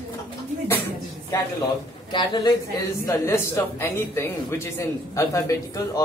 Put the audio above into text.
Catalog. Catalog is the list of anything which is in alphabetical.